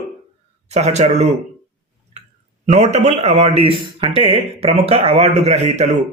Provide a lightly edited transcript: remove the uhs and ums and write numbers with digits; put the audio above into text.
సహచరులు. Notable awardees అంటే ప్రముఖ అవార్డు గ్రహీతలు.